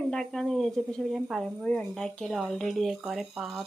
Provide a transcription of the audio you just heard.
ഉണ്ടാക്കാമെന്ന് വിചാരിച്ചു. പക്ഷേ ഞാൻ പഴംപൊരി ഉണ്ടാക്കിയാൽ ഓൾറെഡി കുറേ.